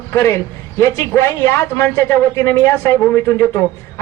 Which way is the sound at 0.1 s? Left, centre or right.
Left.